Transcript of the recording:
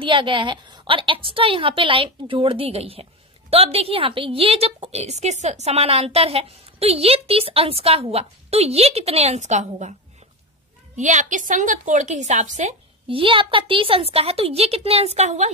दिया गया है और एक्स्ट्रा यहाँ पे लाइन जोड़ दी गई है। तो अब देखिए यहाँ पे ये जब इसके समानांतर है तो ये 30 अंश का हुआ, तो ये कितने अंश का होगा? ये आपके संगत कोण के हिसाब से ये आपका 30 अंश का है, तो ये कितने अंश का हुआ?